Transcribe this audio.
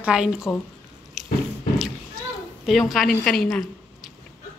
Kain ko. Ito yung kanin kanina.